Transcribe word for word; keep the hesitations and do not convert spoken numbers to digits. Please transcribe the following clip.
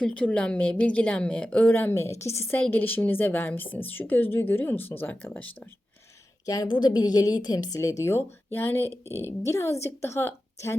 Kültürlenmeye, bilgilenmeye, öğrenmeye, kişisel gelişiminize vermişsiniz. Şu gözlüğü görüyor musunuz arkadaşlar? Yani burada bilgeliği temsil ediyor. Yani birazcık daha